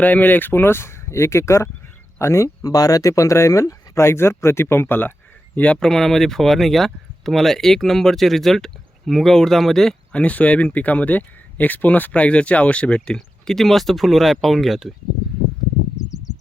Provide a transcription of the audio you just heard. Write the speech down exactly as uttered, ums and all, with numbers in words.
M L एक्सपोनस एक acre आणि बारा ते पंधरा एम एल प्रायझर प्रतिपंपाला या प्रमाणामध्ये फवारणी घ्या. तुम्हाला एक नंबरचे रिझल्ट मुगा उडदामध्ये आणि सोयाबीन पिकामध्ये एक्सपोनस प्रायझरचे अवश्य भेटतील. किती मस्त फुलोरा आहे, पाहून घ्या तुम्ही.